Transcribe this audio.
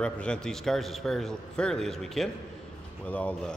Represent these cars as fairly as we can with all the